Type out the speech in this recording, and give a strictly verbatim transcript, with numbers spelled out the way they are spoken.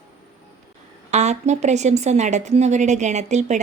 ആത്മപ്രശംസ നടത്തുന്നവരുടെ ഗണത്തിൽപ്പെടാൻ.